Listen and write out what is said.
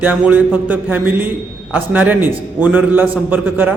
त्यामुळे फक्त फॅमिली असणाऱ्यांनीच ओनरला संपर्क करा.